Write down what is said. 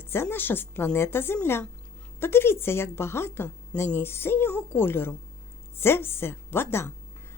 Це наша планета Земля. Подивіться, як багато на ній синього кольору. Це все вода.